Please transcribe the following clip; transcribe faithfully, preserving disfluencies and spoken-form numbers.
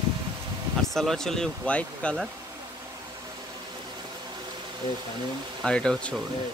আর সালোয়ার চলে white colour. আর এটা হচ্ছে ওড়না।